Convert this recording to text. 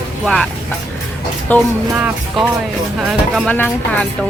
ว่า ต้มลาบก้อยนะคะ แล้วก็มานั่งทานตรง